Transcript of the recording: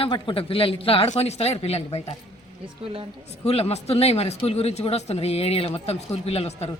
పట్టుకుంటాం పిల్లల్ని, ఇట్లా ఆడుకొని ఇస్తలేరు పిల్లల్ని బయట. స్కూల్లో మస్తు ఉన్నాయి మరి. స్కూల్ గురించి కూడా వస్తున్నారు ఈ ఏరియాలో మొత్తం స్కూల్ పిల్లలు వస్తారు.